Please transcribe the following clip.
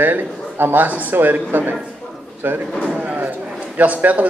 A Márcia e seu Érico também. Seu Érico, e as pétalas.